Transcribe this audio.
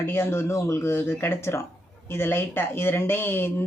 வந்து உங்களுக்கு கிடச்சிரும். இதை லைட்டாக இது ரெண்டையும்.